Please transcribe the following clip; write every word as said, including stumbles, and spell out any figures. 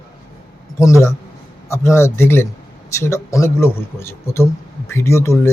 বন্ধুরা, আপনারা দেখলেন ছেলেটা অনেকগুলো ভুল করেছে। প্রথম, ভিডিও তুললে।